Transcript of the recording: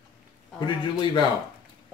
Who did you leave out?